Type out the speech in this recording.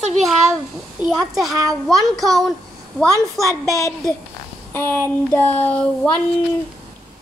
You have to have one cone, one flatbed, and one.